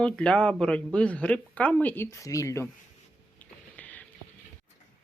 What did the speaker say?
Для боротьби з грибками і цвіллю.